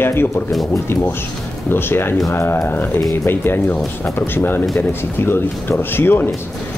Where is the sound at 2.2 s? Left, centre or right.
Left.